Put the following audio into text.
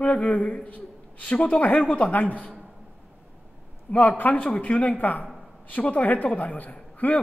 とにかく仕事が減ることはないんです。まあ管理職9年間仕事が減ったことはありません。増え